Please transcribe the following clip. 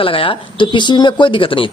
लगाया तो पीसीबी में कोई दिक्कत नहीं।